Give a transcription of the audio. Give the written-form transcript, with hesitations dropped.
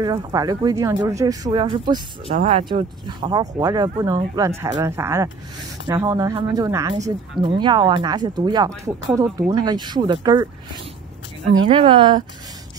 是法律规定，就是这树要是不死的话，就好好活着，不能乱采乱伐的。然后呢，他们就拿那些农药啊，拿些毒药，偷偷毒那个树的根儿。你那个。